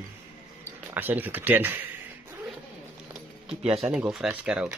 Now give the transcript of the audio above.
AC ini gegeden. Iki biasanya nggo fresh care.